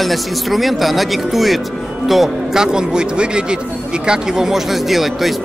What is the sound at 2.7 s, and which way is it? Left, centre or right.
Speech, centre.